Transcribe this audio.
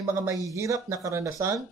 Mga mahihirap na karanasan.